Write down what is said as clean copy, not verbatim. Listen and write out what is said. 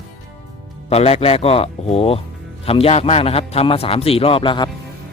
ตอนแรกๆก็โอ้โหทำยากมากนะครับทำมา3-4 รอบแล้วครับ